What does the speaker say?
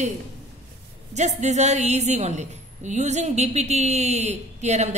Just these are easy only. Using BPT theorem.